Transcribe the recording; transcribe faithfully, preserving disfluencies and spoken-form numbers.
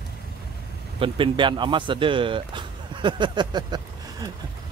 เพิ่นเป็น brand ambassador.